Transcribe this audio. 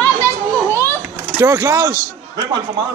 Det var Claus! Hvem holdt for meget?